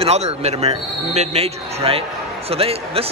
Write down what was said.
Other mid-majors, right? So this